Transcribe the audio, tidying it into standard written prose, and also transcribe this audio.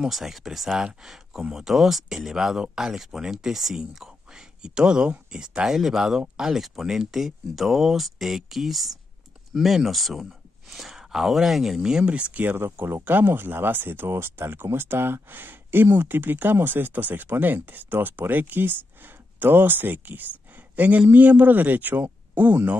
Vamos a expresar como 2 elevado al exponente 5 y todo está elevado al exponente 2x menos 1. Ahora en el miembro izquierdo colocamos la base 2 tal como está y multiplicamos estos exponentes, 2 por x, 2x. En el miembro derecho, 1.